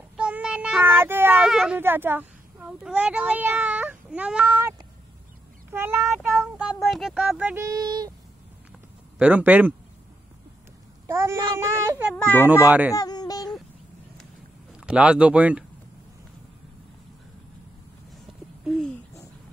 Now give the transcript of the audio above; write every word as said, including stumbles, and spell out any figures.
तो मैं हाँ तो यार सोनू चाचा। भैया नमस्कार, खेला तो कबड्डी कबड्डी। पेरुम पेरुम। तो मैंने दोनों बाहर है। लास्ट दो पॉइंट।